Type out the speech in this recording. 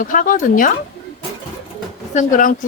하거든요. 무슨 그런.